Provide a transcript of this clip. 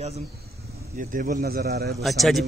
ये देवल नजर आ रहा है। अच्छा जी।